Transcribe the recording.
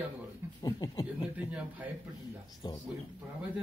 എന്ന് പറഞ്ഞു. എന്നിട്ട് ഞാൻ ഭയപ്പെട്ടില്ല. ഒരു പ്രവചനം.